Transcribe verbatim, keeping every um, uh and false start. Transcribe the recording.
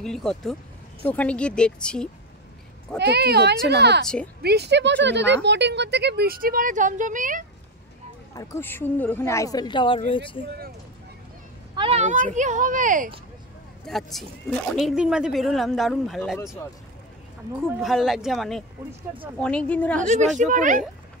এগুলি কত, তো ওখানে গিয়ে দেখছি কত কি হচ্ছে না হচ্ছে। বৃষ্টি পড়ছে, যদি বোটিং করতে গিয়ে বৃষ্টি পড়ে জমজমিয়ে। আর খুব সুন্দর ওখানে আইফেল টাওয়ার রয়েছে। আরে আমার কি হবে, যাচ্ছি, মানে অনেকদিন বাদে বেরোলাম, দারুণ ভাল লাগছে, খুব ভাল লাগছে। মানে অনেকদিন ধরে আসবো আসবো করে।